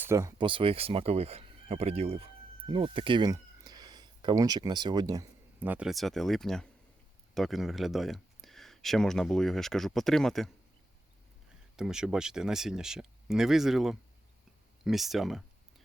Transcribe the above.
По своїх смакових оприділив. Ну, от такий він кавунчик на сьогодні, на 30 липня. Так він виглядає. Ще можна було його, я ж кажу, потримати. Тому що, бачите, насіння ще не визріло місцями.